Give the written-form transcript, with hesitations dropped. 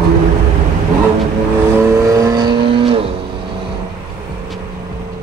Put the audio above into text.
(no speech)